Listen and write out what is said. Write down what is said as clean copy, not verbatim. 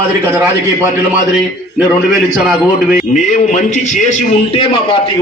మాదిరి గత రాజకీయ పార్టీల మాదిరి నేను 2000 ఇచ్చా నాకు ఓటు వేయి. మేము మంచి చేసి ఉంటే మా పార్టీకి.